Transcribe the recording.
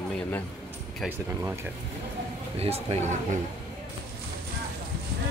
Me and them, in case they don't like it. But here's the painting at home.